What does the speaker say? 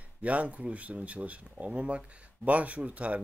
Yan kuruluşların çalışanı olmamak, başvuru tarihinin